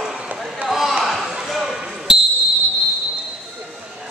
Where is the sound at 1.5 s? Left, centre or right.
Centre.